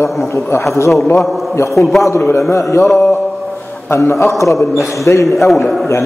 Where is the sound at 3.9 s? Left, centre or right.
Left.